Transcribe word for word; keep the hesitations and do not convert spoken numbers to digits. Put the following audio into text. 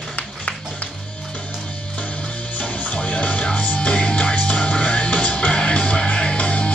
Vom Feuer, das den Geist verbrennt. Bang, bang.